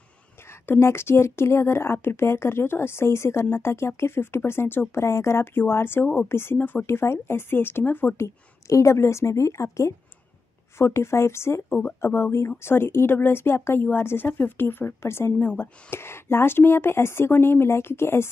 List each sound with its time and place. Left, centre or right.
0.5 s a woman's voice: left
8.2 s a woman's voice: left